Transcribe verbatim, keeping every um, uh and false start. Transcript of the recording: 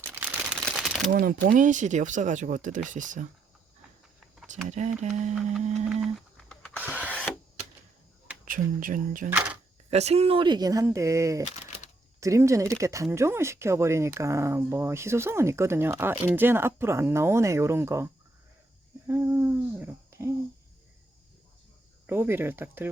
이거는 봉인실이 없어가지고 뜯을 수 있어. 짜라란. 준준준. 그러니까 생놀이긴 한데 드림즈는 이렇게 단종을 시켜버리니까 뭐 희소성은 있거든요. 아, 이제는 앞으로 안 나오네, 요런 거. 음, 이렇게 로비를 딱 들고.